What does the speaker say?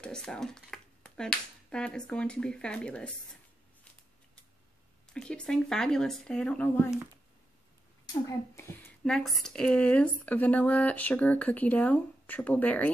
This though, but that is going to be fabulous. I keep saying fabulous today, I don't know why. Okay, next is Vanilla Sugar Cookie Dough Triple Berry.